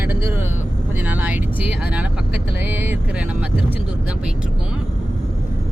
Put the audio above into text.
நடந்து கொஞ்ச நாள் ஆயிடுச்சு. அதனால் பக்கத்துலேயே இருக்கிற நம்ம திருச்செந்தூருக்கு தான் போயிட்டுருக்கோம்.